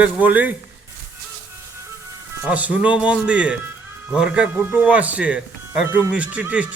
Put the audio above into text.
বলি, আর শুনো মন দিয়ে, ঘরকে কুটুম আসছে, একটু মিষ্টি টিষ্টি।